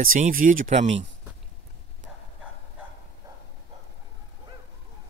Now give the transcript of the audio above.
Em vídeo pra mim.